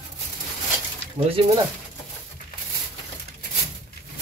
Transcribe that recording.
Malisin mo na.